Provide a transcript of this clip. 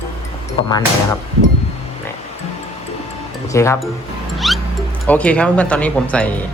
ประมาณไหนนะครับ โอเคครับ โอเคครับเพื่อนๆตอนนี้ผมใส่